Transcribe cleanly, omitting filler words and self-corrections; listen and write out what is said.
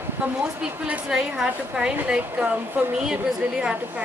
For most people, it's very hard to find. Like for me, it was really hard to find.